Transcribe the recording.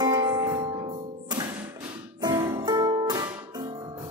(no speech)